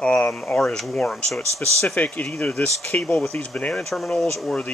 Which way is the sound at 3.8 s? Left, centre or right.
Centre.